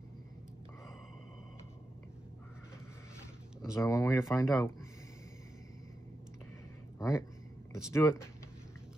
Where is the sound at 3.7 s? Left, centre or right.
Centre.